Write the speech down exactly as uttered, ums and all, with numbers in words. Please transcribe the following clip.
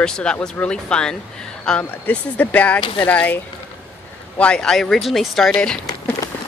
So that was really fun. Um, this is the bag that I, well, I, I originally started.